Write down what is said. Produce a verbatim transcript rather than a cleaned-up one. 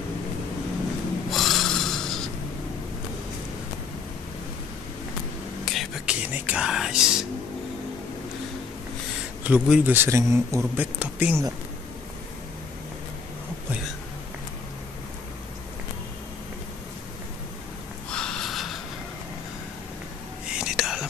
Wah, kayak begini guys. Dulu gue juga sering urbex tapi nggak apa ya. Wah, ini dalam.